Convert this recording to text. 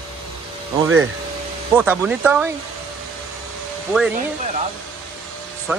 Vamos ver. Pô, tá bonitão, hein? Poeirinha. Só